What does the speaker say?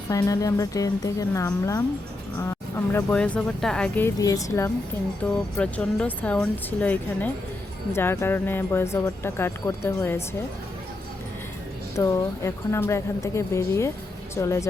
Finally আমরা train থেকে নামলাম। আমরা ভয়েস ওভারটা আগেই দিয়েছিলাম, কিন্তু প্রচণ্ড সাউন্ড ছিল এখানে, যার কারণে ভয়েস ওভারটা কাট করতে হয়েছে। তো এখন আমরা এখান থেকে বেরিয়ে চলে যাব।